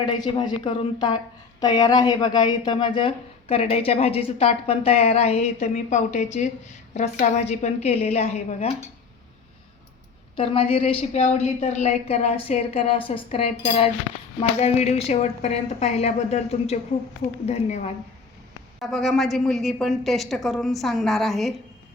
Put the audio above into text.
करड्याची भाजी करून तयार आहे बघा. इथं माझं करड्याच्या भाजीचं ताट पण तयार आहे. इथं मी पावट्याची रस्सा भाजी पण केलेली आहे बघा. तर माझी रेसिपी आवडली तर लाईक करा, शेअर करा, सबस्क्राईब करा. माझा व्हिडिओ शेवटपर्यंत पाहिल्याबद्दल तुमचे खूप खूप धन्यवाद. बघा, माझी मुलगी पण टेस्ट करून सांगणार आहे.